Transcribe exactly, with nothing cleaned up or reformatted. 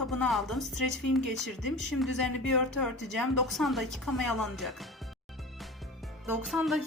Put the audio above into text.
Kabına aldım. Streç film geçirdim. Şimdi üzerine bir örtü örteceğim. doksan dakika mayalanacak. doksan dakika.